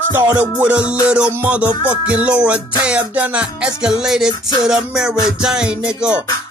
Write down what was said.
Started with a little motherfucking Laura Tab, then I escalated to the Mary Jane, nigga.